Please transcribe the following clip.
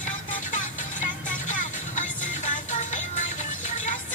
Тра-та-та, тра-та-та, осінь фарбами малює.